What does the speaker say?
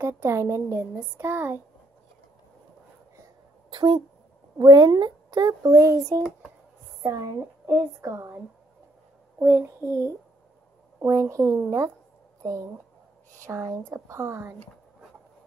A diamond in the sky. When the blazing sun is gone, when he nothing shines upon.